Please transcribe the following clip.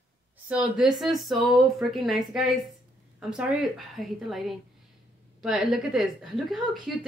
So this is so freaking nice, guys. I'm sorry, I hate the lighting. But look at this. Look at how cute